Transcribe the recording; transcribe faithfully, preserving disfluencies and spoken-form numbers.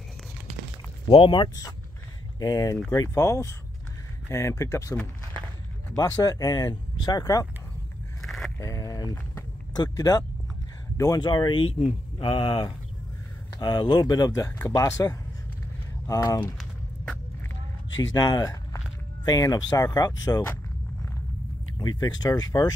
Walmart's in Great Falls and picked up some kielbasa and sauerkraut and cooked it up. Dawn's already eaten uh, a little bit of the kielbasa. Um, she's not a fan of sauerkraut, so we fixed hers first.